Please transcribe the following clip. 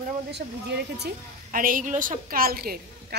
মধ্যে সব ভিজিয়ে রেখেছি, আর এইগুলো সব কালকের।